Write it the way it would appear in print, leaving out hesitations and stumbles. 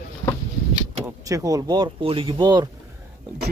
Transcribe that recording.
Hop, chexol bor, poligi bor.